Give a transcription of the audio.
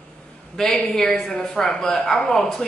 Baby hairs in the front, but I'm gonna tweak.